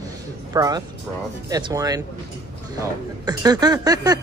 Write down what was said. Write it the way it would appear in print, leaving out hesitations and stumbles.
Broth. Broth. It's wine. Oh.